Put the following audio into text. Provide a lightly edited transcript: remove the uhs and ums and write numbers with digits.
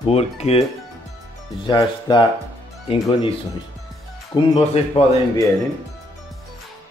porque já está em condições. Como vocês podem ver,